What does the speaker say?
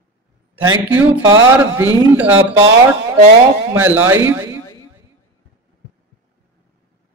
Thank you for being a part of my life.